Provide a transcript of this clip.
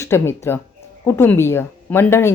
इष्टमित्र, कुटुंबीय मंडळी.